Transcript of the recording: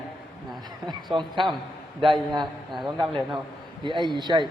นะ สองคำ ได้นะ สองคำเลยเนาะ لأي شيء.